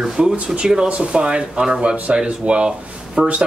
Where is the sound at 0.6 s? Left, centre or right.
Right.